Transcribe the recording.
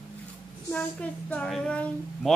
Micah Sterling.